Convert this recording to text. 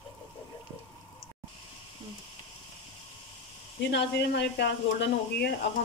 जी नाज़रीन, हमारे प्याज गोल्डन हो गई है। अब हम।